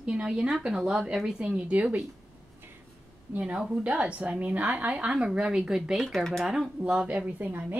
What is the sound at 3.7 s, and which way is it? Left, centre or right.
A woman's voice, centre.